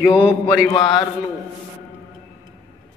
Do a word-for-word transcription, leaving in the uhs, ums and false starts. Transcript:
جو پریوار نوں۔